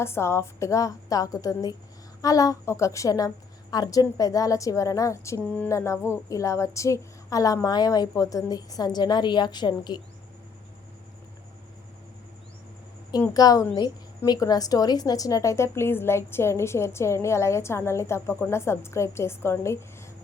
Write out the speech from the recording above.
సాఫ్ట్గా తాకుతుంది. అలా ఒక క్షణం అర్జున్ పెదాల చివరన చిన్న నవ్వు ఇలా వచ్చి అలా మాయమైపోతుంది సంజన రియాక్షన్కి. ఇంకా ఉంది. మీకు నా స్టోరీస్ నచ్చినట్టయితే ప్లీజ్ లైక్ చేయండి, షేర్ చేయండి, అలాగే ఛానల్ని తప్పకుండా సబ్స్క్రైబ్ చేసుకోండి.